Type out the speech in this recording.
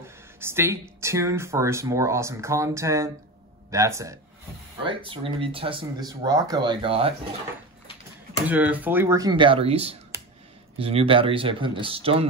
Stay tuned for some more awesome content. That's it. All right, so we're gonna be testing this Rocco I got. These are fully working batteries. These are new batteries I put in the stone.